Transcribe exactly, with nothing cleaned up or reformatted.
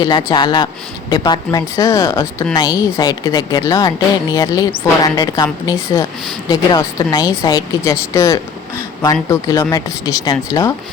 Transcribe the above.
ఇలా చాలా డిపార్ట్మెంట్స్ వస్తున్నాయి ఈ సైట్కి దగ్గరలో. అంటే nearly four hundred companies దగ్గర వస్తున్నాయి సైట్కి just one two kilometres డిస్టెన్స్లో.